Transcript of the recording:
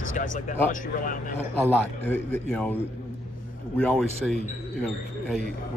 Guys like that, how much do you rely on them? A lot. You know, we always say, you know, hey,